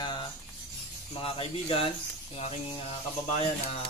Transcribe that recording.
Mga kaibigan, yung aking kababayan na.